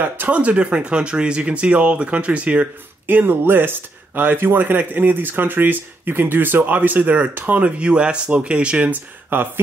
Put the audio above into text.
Got tons of different countries. You can see all of the countries here in the list. If you want to connect any of these countries, you can do so. Obviously, there are a ton of US locations.